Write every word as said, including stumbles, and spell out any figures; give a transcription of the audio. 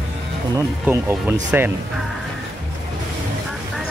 ตรงนู้นกุ้งอบวุ้นเส้น